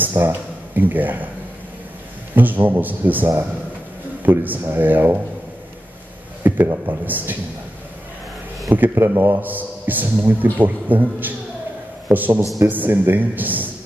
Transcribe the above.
Está em guerra. Nós vamos rezar por Israel e pela Palestina, porque para nós isso é muito importante. Nós somos descendentes.